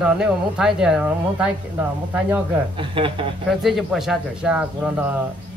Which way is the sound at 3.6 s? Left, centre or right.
Centre.